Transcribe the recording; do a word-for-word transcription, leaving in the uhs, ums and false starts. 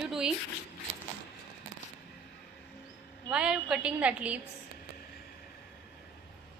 You doing? Why are you cutting that leaves?